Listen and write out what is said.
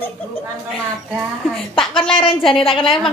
Tak kon leren jane, tak kon leren.